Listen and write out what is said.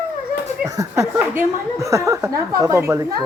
Sabi ko, ay, di mahalaga na. Napabalik na. Napabalik po.